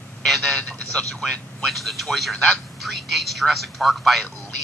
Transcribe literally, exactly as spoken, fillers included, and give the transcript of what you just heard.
And then subsequent went to the toys here. And that predates Jurassic Park by at least.